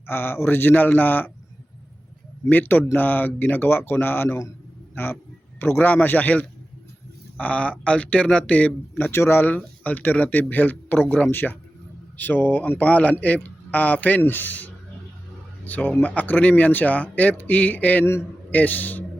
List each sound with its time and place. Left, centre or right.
0.1 s speech: left
2.5 s speech: left
5.5 s speech: left